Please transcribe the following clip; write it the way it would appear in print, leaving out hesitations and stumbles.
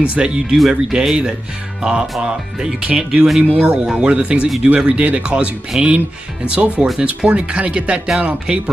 That you do every day that you can't do anymore, or what are the things that you do every day that cause you pain, and so forth. And it's important to kind of get that down on paper.